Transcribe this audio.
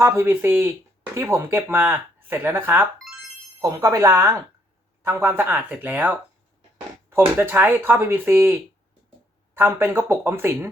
ท่อ PVC ที่ผมเก็บมาเสร็จแล้วนะครับ ผมก็ไปล้าง ทำความสะอาดเสร็จแล้ว ผมจะใช้ท่อ PVC ทำเป็นกระปุกออมสิน